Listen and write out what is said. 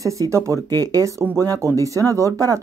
Necesito porque es un buen acondicionador para